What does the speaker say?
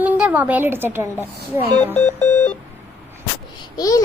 Mobile എടുത്തിട്ടുണ്ട്. ഇത് കണ്ടോ? ഈ.